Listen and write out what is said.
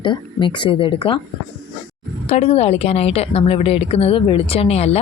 Mix ചെയ്തെടുക്കാം. കടുക് താളിക്കാനായിട്ട് നമ്മളിവിടെ എടുക്കുന്നത് വെളിച്ചെണ്ണയല്ല,